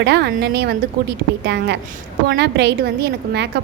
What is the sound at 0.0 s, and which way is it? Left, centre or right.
A woman's voice, right.